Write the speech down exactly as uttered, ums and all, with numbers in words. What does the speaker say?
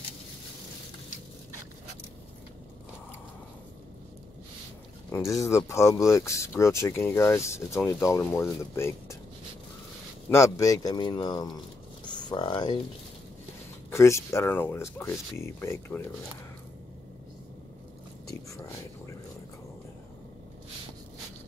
And this is the Publix grilled chicken, you guys. It's only a dollar more than the baked. Not baked, I mean, um, fried. Crisp, I don't know what is crispy, baked, whatever. Deep fried, whatever you want to call it.